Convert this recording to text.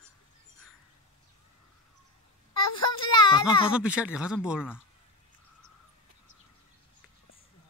फातिमा, फातिमा, पीछे हट जा, फातिमा बोलना।